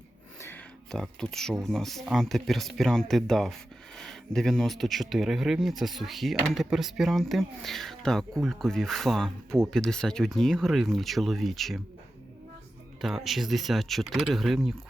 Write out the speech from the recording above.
Так, тут що у нас? Антиперспіранти DAF 94 гривні, це сухі антиперспіранти. Так, кулькові ФА по 51 гривні чоловічі. Та 64 гривні.